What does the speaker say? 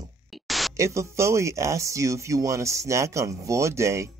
If a furry asks you if you want a snack on Vore Day,